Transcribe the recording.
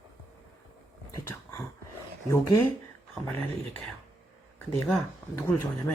됐죠? 요게 말라리아를 일으켜요. 근데 얘가 누구를 좋아하냐면